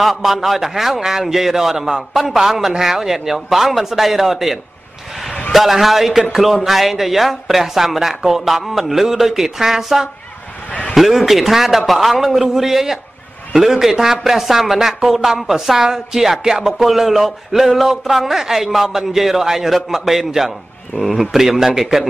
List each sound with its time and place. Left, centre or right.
0.0 s a man's voice: centre
10.7 s a sound: left
11.0 s a man's voice: centre